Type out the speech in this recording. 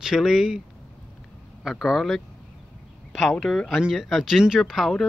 Chili, a garlic powder, onion, ginger powder.